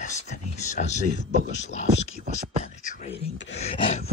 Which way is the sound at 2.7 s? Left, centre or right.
Left.